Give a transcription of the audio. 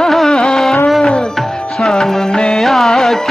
सामने आके।